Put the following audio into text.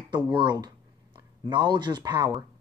The world. Knowledge is power.